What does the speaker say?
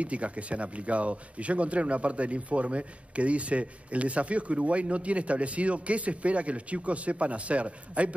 Políticas que se han aplicado. Y yo encontré en una parte del informe que dice: el desafío es que Uruguay no tiene establecido qué se espera que los chicos sepan hacer. Hay